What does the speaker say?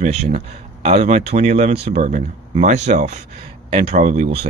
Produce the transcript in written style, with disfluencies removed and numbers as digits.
Out of my 2011 Suburban myself, and probably will save.